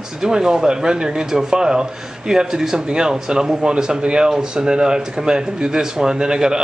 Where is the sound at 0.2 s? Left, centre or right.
Centre.